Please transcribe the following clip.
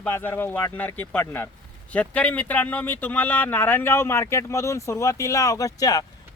बाजारभाव वाढणार की पडणार? शेतकरी मित्रांनो, मी तुम्हाला नारायणगाव मार्केटमधून सुरुवातीला ऑगस्टच्या